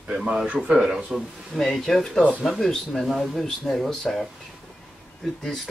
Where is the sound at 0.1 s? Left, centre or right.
Centre.